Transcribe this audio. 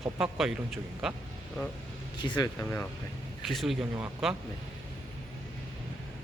법학과 이런 쪽인가? 기술 경영학과. 기술경영학과? 네.